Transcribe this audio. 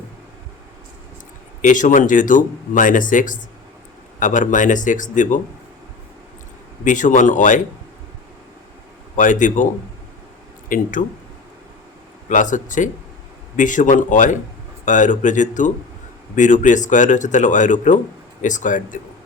এ সমান যেহেতু minus x, আবার মাইনাস এক্স দেব। বি সমান ওয়াই, ওয়াই দিব, ইন্টু প্লাস হচ্ছে বি সমান ওয়াই, ওয়াইয়ের উপরে যেহেতু বির উপরে স্কোয়ার রয়েছে, তাহলে ওয়াইয়ের উপরেও স্কোয়ার দেব।